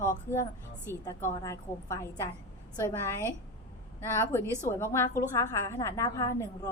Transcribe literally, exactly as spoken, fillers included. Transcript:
อเครื่องสีตะกอลายโคมไฟจ้ะสวยไหม นะคะผืนนี้สวยมากๆคุณลูกค้าค่ะขนาดหน้าผ้า